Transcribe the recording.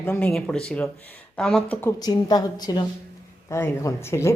একদম ভেঙে পড়েছিল। তা আমার তো খুব চিন্তা হচ্ছিল। তাই যখন ছেলে।